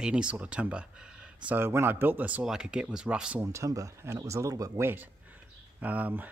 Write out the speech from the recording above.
Any sort of timber. So when I built this, all I could get was rough sawn timber, and it was a little bit wet.